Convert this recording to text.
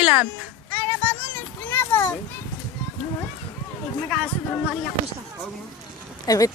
Eylem. Arabanın üstüne bak. Ekmek arası durumları yapmışlar. Evet.